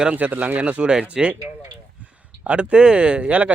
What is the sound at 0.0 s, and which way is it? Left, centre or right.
Speech, right.